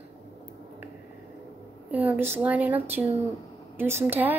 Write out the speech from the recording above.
You know, just lining up to do some tag.